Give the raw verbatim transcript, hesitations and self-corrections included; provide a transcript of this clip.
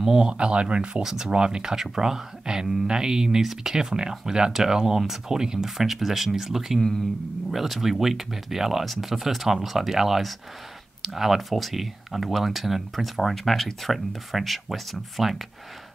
More Allied reinforcements arrive near Quatre Bras, and Ney needs to be careful now. Without d'Erlon supporting him, the French possession is looking relatively weak compared to the Allies, and for the first time it looks like the Allies, Allied force here under Wellington and Prince of Orange may actually threaten the French western flank.